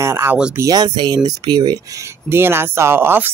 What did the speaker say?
I was Beyonce in the spirit. Then I saw Offset.